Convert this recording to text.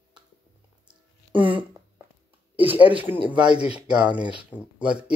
Ich ehrlich bin, weiß ich gar nicht, was